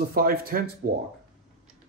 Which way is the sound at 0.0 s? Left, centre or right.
Right.